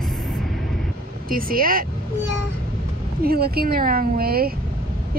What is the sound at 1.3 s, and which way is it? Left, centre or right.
Speech, right.